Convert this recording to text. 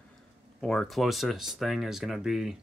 Or closest thing is going to be